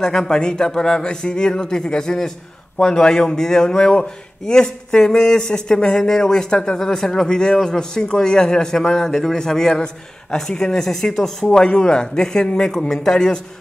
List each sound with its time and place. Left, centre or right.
0.0 s a man's voice: centre